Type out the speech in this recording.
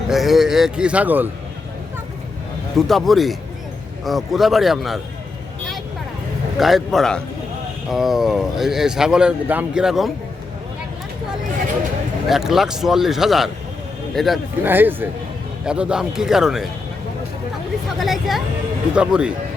এ কি ছাগল? তুতাপুরি। ও, কোথায় বাড়ি আপনার? কায়েতপাড়া। ও, এই ছাগলের দাম কিরকম? 1,44,000। এটা কিনা হয়েছে? এত দাম কি কারণে? তুতাপুরি।